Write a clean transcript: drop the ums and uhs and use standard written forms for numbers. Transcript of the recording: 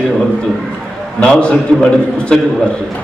ಹೊರತು ನಾವು ಸೃಷ್ಟಿ ಮಾಡಿದ ಪುಸ್ತಕಗಳು ಅಷ್ಟೇ.